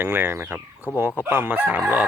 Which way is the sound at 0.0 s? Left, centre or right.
Right.